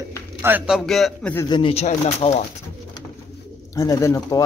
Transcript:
هاي الطبقة مثل ذنيك، هاي النخوات هنا ذن الطوال.